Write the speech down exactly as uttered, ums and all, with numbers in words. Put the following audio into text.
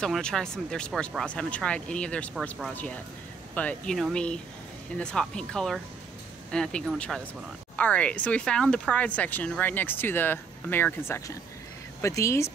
So I'm gonna try some of their sports bras. I haven't tried any of their sports bras yet, but you know me, in this hot pink color, and I think I'm gonna try this one on. All right, so we found the Pride section right next to the American section. But these